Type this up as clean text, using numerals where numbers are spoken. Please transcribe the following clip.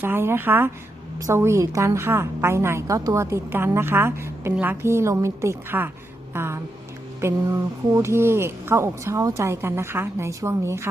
ใจนะคะ สวีทกันค่ะ ไปไหนก็ตัวติดกันนะคะ เป็นรักที่โรแมนติกค่ะ เป็นคู่ที่เข้าอกเข้าใจกันนะคะ ในช่วงนี้ค่ะ